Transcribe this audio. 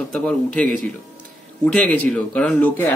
সপ্তাহ পর উঠে গেছিল, কারণ লোকে।